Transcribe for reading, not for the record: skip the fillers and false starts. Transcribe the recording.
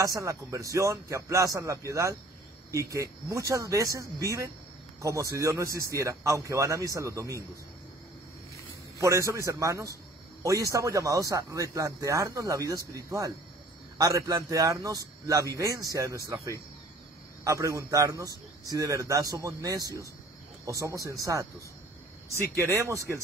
La conversión, que aplazan la piedad y que muchas veces viven como si Dios no existiera, aunque van a misa los domingos. Por eso, mis hermanos, hoy estamos llamados a replantearnos la vida espiritual, a replantearnos la vivencia de nuestra fe, a preguntarnos si de verdad somos necios o somos sensatos, si queremos que el